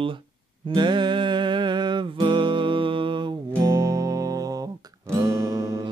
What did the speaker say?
Never walk.